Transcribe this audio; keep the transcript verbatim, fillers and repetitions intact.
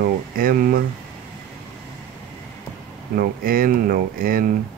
No M, no N, no N.